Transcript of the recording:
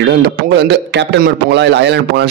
இந்த பொங்கல் வந்து captain Miller பொங்கலா இல்லை அயர்லாந்து பொங்கலா.